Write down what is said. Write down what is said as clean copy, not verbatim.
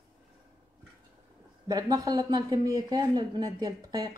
بعد ما خلطنا الكمية كاملة البنات ديال الدقيق.